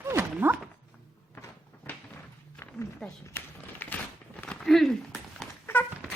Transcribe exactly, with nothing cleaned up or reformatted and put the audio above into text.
Ayaw na. Hmm, tayo.